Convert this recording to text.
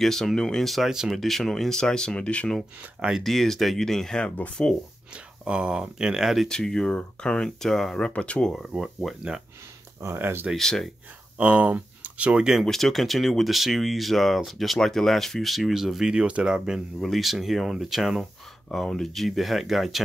Get some new insights, some additional insights, some additional ideas that you didn't have before, and add it to your current repertoire or whatnot, as they say. So again, we're still continuing with the series, just like the last few series of videos that I've been releasing here on the channel, on the G the Hat Guy channel.